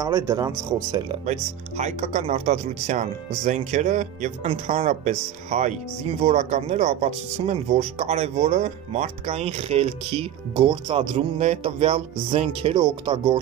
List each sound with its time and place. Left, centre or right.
0.0 s speech: centre
1.2 s speech: right